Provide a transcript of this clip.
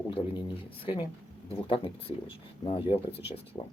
Ультралінійній схемі двохтактний підсилювач на UL36 лампу.